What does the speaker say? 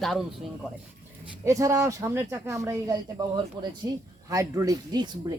দারুণ সুইং করে। এছাড়া সামনের চাকা আমরা এই গাড়িতে ব্যবহার করেছি hydraulic disc brake.